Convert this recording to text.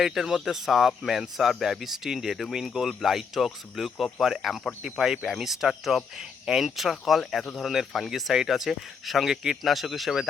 এটার মধ্যে সাপ, ম্যানসার, Bavistin, Ridomil Gold, Blitox, blue copper, M45, Amistar Top, Antracol এত ধরনের ফাঙ্গিসাইড আছে। সঙ্গে কীটনাশক হিসেবে।